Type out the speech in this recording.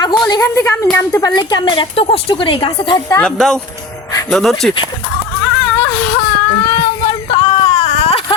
পাগল, এখান থেকে আমি নামতে পারলে কি আমি আর এত কষ্ট করে এই গাছে থাকতাম? লাভ দাও, দাও, ধরছি। আমার পা।